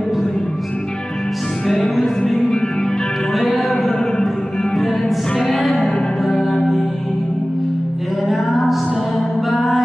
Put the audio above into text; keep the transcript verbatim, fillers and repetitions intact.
Please stay with me, don't ever leave, and stand by me, and I'll stand by.